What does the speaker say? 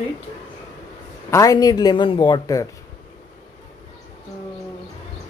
I need lemon water.